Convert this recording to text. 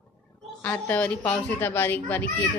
आता वरी पाऊस येता बारीक बारीक येत.